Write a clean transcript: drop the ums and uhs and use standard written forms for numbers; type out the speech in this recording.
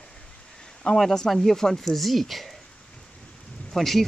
Aber dass man hier von Physik, von